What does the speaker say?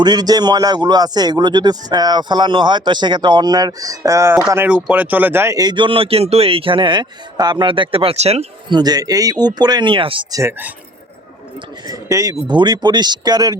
ভুঁড়ির যে ময়লাগুলো আছে এগুলো যদি ফেলানো হয় তো সেক্ষেত্রে অন্যের দোকানের উপরে চলে যায়। এই জন্য কিন্তু এইখানে আপনারা দেখতে পাচ্ছেন যে এই উপরে নিয়ে আসছে এই ভুঁড়ি পরিষ্কারের।